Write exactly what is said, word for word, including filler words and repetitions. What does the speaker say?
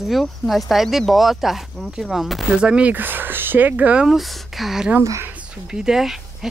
Viu? Nós tá de bota. Vamos que vamos. Meus amigos, chegamos. Caramba, subida é, é.